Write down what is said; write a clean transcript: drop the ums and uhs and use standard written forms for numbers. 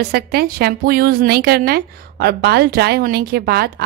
सकते हैं। Shampoo use नहीं करना है और बाल ड्राई होने के बाद।